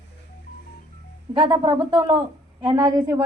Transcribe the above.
గత ప్రభుత్వంలో ఎన్ఆర్జీసీ.